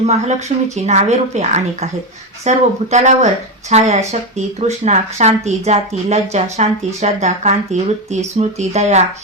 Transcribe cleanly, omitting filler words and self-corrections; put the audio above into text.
महालक्ष्मीची नावे रूपे अनेक आहेत. सर्व भूतलावर छाया, शक्ती, तृष्णा, शांती, जाती, लज्जा, शांती, श्रद्धा, कांती, वृत्ती, स्मृती, दया.